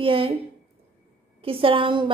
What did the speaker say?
है किस तरह हम।